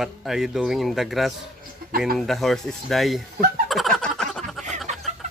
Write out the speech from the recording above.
What are you doing in the grass when the horse is die?